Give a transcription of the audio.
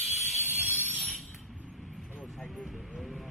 Có màu xanh đi để.